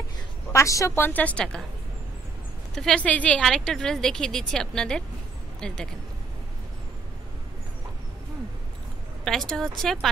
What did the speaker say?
550 টাকা। তো ফের এই যে আরেকটা ড্রেস দেখিয়ে দিচ্ছি আপনাদের, এই দেখেন, প্রাইসটা হচ্ছে।